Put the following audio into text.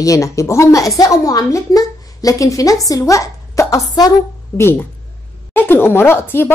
زينا، يبقى هم أساءوا معاملتنا لكن في نفس الوقت تأثروا بينا. لكن أمراء طيبة.